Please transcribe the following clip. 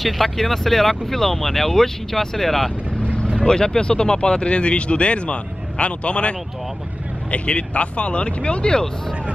Ele tá querendo acelerar com o vilão, mano. É hoje que a gente vai acelerar. Ô, já pensou tomar pau da 320 do Denis, mano? Ah, não toma, né? Não toma. É que ele tá falando que, meu Deus.